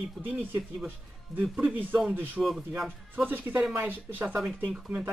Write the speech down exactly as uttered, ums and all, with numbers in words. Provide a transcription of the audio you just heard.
Tipo de iniciativas de previsão de jogo, digamos. Se vocês quiserem mais, já sabem que têm que comentar.